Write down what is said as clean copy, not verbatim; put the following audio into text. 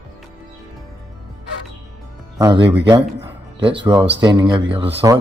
There we go. That's where I was standing over the other side.